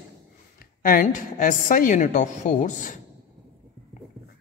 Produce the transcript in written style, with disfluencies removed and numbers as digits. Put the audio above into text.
And SI unit of force.